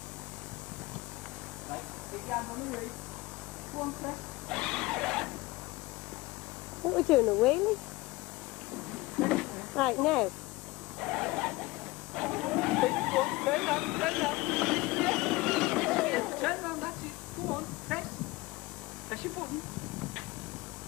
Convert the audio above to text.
Right, take your hand on the wheel. Go on, press. What we're doing, a wheelie? Right, now. Go on, turn round, turn round. This way, this way, turn round, that's it. Go on, press. Press your button.